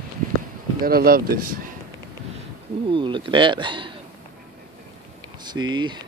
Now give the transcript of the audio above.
Gotta love this. Ooh, look at that. See?